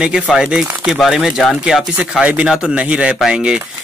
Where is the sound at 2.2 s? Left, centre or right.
Centre.